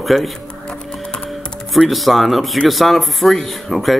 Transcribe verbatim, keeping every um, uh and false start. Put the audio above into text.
Okay. Free to sign up. So you can sign up for free, okay?